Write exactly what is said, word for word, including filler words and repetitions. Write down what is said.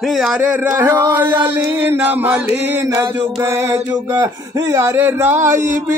अरे रहो अलीन मलिन जुग जुग, अरे राई।